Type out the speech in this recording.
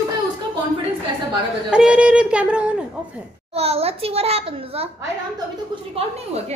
उसका कॉन्फिडेंस कैसा 12 बजे। अरे अरे अरे, कैमरा ऑन है, ऑफ है। Well, let's see what happens. अरे राम, तो अभी तो कुछ रिकॉर्ड नहीं हुआ क्या?